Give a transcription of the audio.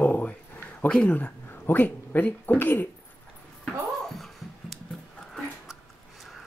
Boy. Okay, Luna. Okay, ready? Go get it. Oh.